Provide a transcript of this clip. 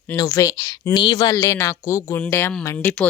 నువ్వే. నీ వల్లే నాకు గుండె మండిపో.